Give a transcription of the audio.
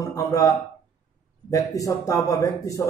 আমরা ব্যক্তিসত্তা বা ব্যক্তি।